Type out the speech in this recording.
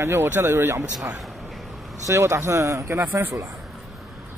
感觉我真的有点养不起他，所以我打算跟他分手了。